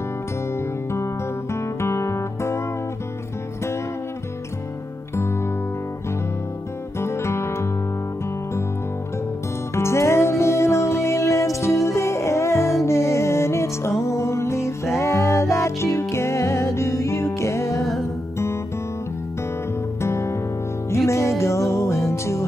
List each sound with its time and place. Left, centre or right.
0.9 s music: left
7.0 s music: left
9.8 s music: left
20.0 s music: left